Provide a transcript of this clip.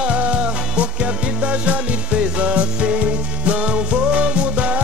Porque a vida já me fez assim, não vou mudar.